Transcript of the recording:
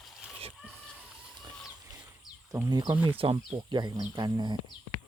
ตรงนี้ก็มีจอมปลวกใหญ่เหมือนกันนะฮะ